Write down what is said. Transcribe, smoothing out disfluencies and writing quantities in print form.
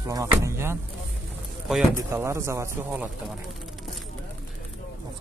Qoplama qilingan. Qolgan detallari заводской holatda mana.